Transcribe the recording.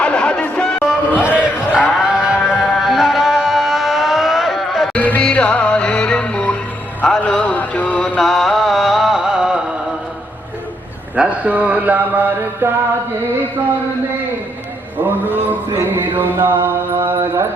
বিরহের মূল আলোচনা, রাসূল আমার কাজে কর্মে অনুপ্রেরণা।